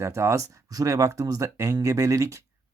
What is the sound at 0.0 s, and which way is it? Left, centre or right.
Speech, right.